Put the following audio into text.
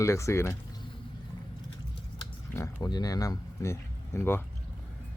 เลือกซื้อนะ ผมจะแนะนำนี่เห็นบ่